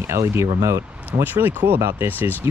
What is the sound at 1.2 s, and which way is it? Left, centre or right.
Speech, right.